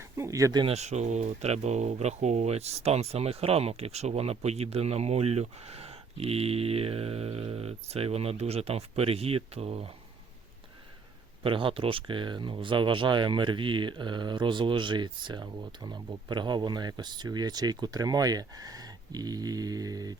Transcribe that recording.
Ну, єдине, що треба враховувати, стан самих рамок, якщо вона поїде на моллю і це вона дуже там в пергі, то перга трошки, ну, заважає мерві розложитися. От вона, бо перга, вона якось цю ячейку тримає і